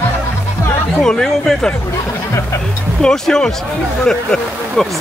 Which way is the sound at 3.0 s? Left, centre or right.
Centre.